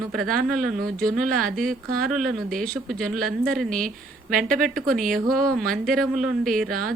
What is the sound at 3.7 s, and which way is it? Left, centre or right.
Speech, right.